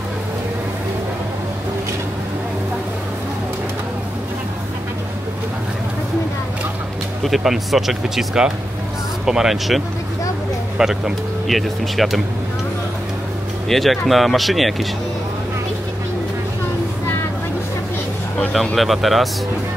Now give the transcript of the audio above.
Tutaj pan soczek wyciska z pomarańczy. Patrz, jak tam jedzie z tym światem. Jedzie jak na maszynie jakiejś. Oj, tam wlewa teraz.